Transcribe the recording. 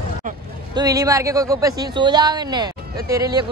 तू विली मार के कोई को पे सो जावे ने तो तेरे लिए।